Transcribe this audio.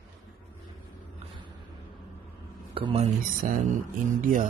Kemanisan India.